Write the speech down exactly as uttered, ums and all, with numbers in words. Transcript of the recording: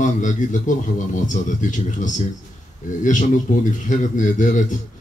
להגיד לכל חברי המועצה הדתית שנכנסים, יש לנו פה נבחרת נהדרת.